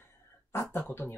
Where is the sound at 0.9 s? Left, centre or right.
Left.